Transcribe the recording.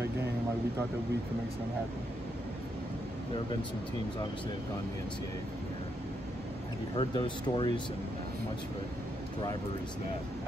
That game, like we thought that we could make something happen. There have been some teams, obviously, that have gone to the NCAA from here. Have you heard those stories, and how much of a driver is that?